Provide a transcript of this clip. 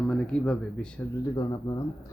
মানে কিভাবে বিশ্বাস যদি করেন আপনারা।